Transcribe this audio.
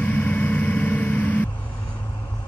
(no speech)